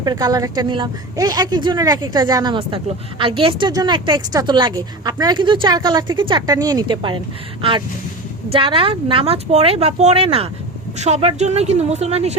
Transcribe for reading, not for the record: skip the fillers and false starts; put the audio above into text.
Colour একটা নিলাম। এই এক একজনের এক একটা জানামাজ থাকলো। আর গেস্টের জন্য একটা এক্সট্রা তো লাগে। আপনারা কিন্তু চার কালার থেকে চারটা নিয়ে নিতে পারেন। আর যারা নামাজ পড়ে বা পড়ে না, সবার জন্যই কিন্তু মুসলমান হিসেবে।